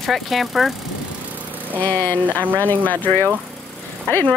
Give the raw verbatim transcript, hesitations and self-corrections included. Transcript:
Truck camper, and I'm running my drill. I didn't